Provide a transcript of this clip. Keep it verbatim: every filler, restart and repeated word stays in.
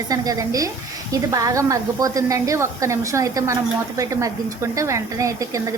వేసాను కదండి, ఇది బాగా మగ్గిపోతుందండి. ఒక్క నిమిషం అయితే మనం మూత పెట్టి మగ్గించుకుంటే వెంటనే అయితే కిందకి.